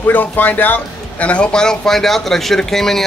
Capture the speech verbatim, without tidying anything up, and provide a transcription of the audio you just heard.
We don't find out, and I hope I don't find out that I should have came in.